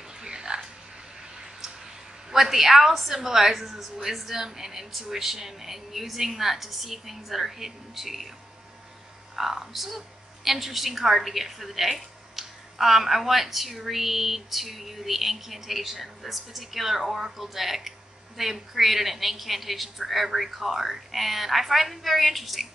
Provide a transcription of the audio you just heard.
Hear that. What the owl symbolizes is wisdom and intuition, and using that to see things that are hidden to you. So, interesting card to get for the day. I want to read to you the incantation. This particular oracle deck, they've created an incantation for every card, and I find them very interesting.